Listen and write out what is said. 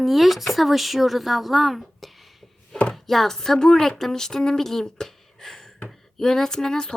Niye savaşıyoruz Allah'ım? Ya sabun reklamı işte, ne bileyim. Yönetmene sor.